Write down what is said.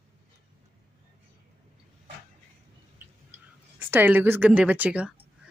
Style देखो इस गंदे बच्चे का।